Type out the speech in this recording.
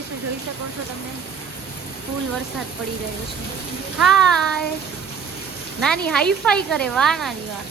જોઈ શકો છો તમે, ફૂલ વરસાદ પડી રહ્યો છે. હાય નાની, હાઈફાઈ કરે. વાહ નાની વાહ.